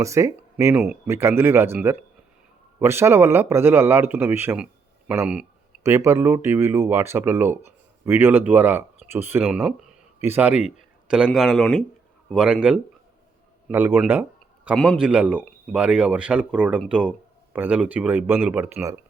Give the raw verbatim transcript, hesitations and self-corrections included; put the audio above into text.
నమస్తే, నేను మీ కందిలి రాజేందర్. వర్షాల వల్ల ప్రజలు అల్లాడుతున్న విషయం మనం పేపర్లు, టీవీలు, వాట్సాప్లలో వీడియోల ద్వారా చూస్తూనే ఉన్నాం. ఈసారి తెలంగాణలోని వరంగల్, నల్గొండ, ఖమ్మం జిల్లాల్లో భారీగా వర్షాలు కురవడంతో ప్రజలు తీవ్ర ఇబ్బందులు పడుతున్నారు.